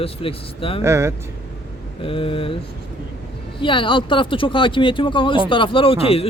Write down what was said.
Flex sistem. Evet. Yani alt tarafta çok hakimiyetim yok ama üst taraflara okeyiz.